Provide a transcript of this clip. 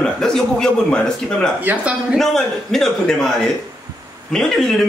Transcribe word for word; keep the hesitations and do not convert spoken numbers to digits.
That's your good, your good man. Just keep them locked. You have started with it? No man, me don't put them on it. Me only do the